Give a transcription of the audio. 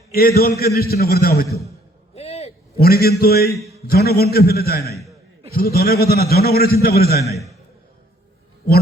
এই দলকে নিশ্চিহ্ন করে দেওয়া হইতো। উনি কিন্তু এই জনগণকে ফেলে যায় নাই, শুধু দলের কথা না, জনগণের চিন্তা করে যায় নাই।